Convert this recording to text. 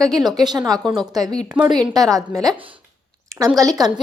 ಹಾಗಾಗಿ ಲೊಕೇಶನ್ ಹಾಕೊಂಡು ಹೋಗ್ತಾ ಇದ್ವಿ. ಇಟ್ಟಮಡು ಎಂಟರ್ ಆದಮೇಲೆ ನಮ್ಗೆ ಅಲ್ಲಿ ಕನ್ಫ್ಯೂಸ್.